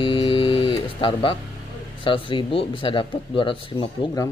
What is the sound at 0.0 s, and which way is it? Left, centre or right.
Music, left.